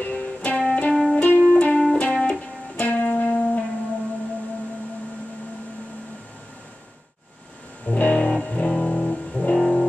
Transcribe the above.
(no speech)